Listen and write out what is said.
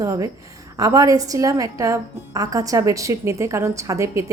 হবে। আবার এসছিলাম একটা আকাচা বেডশিট নিতে, কারণ ছাদে পেতে।